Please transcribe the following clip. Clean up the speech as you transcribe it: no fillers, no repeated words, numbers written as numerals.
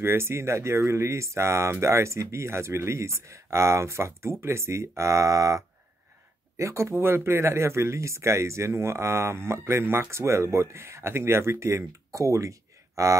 We're seeing that they are released. The RCB has released Faf du Plessis. A couple well played that they have released, guys. You know, Glenn Maxwell, but I think they have retained Kohli.